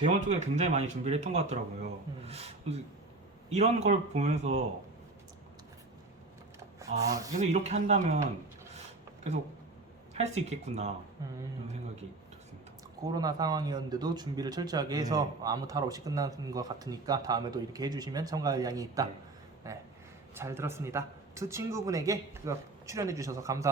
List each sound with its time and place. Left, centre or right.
0.0 s speech: right
6.7 s speech: centre
7.3 s speech: right
10.2 s speech: right
13.1 s a man's voice: centre